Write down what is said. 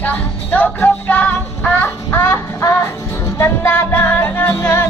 Do kropka, a, na, na, na, na, na.